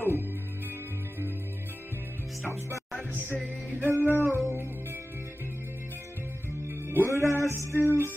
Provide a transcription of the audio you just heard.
Stops by to say hello, would I still